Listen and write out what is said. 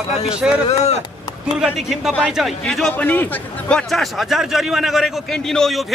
विषय र दुर्गति खिच्न पाइन्छ। हिजो पनि 50,000 जरिवाना गरेको क्यान्टिन हो यो।